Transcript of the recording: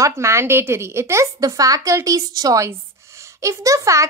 Not mandatory. It is the faculty's choice. If the faculty